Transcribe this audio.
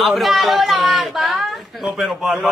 Claro, la barba. No, pero barba.